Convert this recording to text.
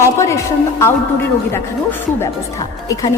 Operation, আউটডোরে রোগী দেখানোর সুব্যবস্থা এখানে।